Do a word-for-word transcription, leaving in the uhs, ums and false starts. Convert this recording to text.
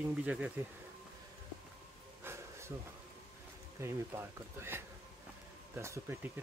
भी जगह थी, सो कहीं भी पार्क कर दो। दस रुपये टिकट।